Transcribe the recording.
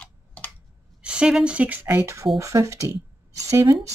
768,450. 7.